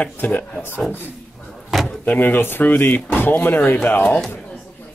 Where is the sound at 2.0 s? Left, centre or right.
Left.